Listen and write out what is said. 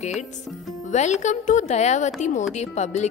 Kids, welcome to Dayawati Modi Public